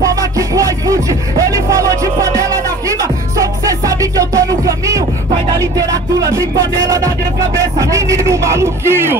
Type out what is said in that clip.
Palma aqui pro iFood. Ele falou de panela na rima, só que cê sabe que eu tô no caminho. Pai da literatura, tem panela na minha cabeça, menino maluquinho.